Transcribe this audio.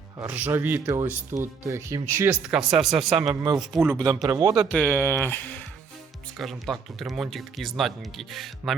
Ржавіти ось тут, хімчистка, все-все-все ми в пулю будемо приводити. Скажімо так, тут ремонтик такий знатненький. На